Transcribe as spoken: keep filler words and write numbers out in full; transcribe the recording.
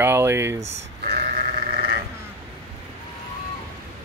Gollies.